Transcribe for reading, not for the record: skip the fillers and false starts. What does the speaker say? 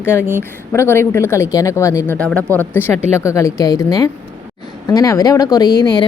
ഇറങ്ങി ഇവിടെ കുറേ കുട്ടികൾ കളിക്കാനൊക്കെ വന്നിരുന്നു കേട്ടോ. അവിടെ പുറത്ത് ഷട്ടിലൊക്കെ കളിക്കായിരുന്നേ. അങ്ങനെ അവരവിടെ കുറേ നേരം.